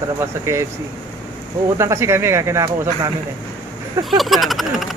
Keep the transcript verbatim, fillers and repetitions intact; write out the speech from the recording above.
Trabaho sa K F C. Uutang kasi kami, kaya kinakausap namin eh.